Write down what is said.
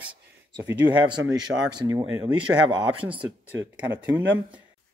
So if you do have some of these shocks, and you at least you have options to kind of tune them.